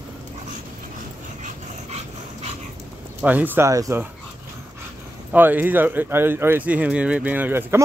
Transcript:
Well, he's tired, so. Oh, I already see him being aggressive. Come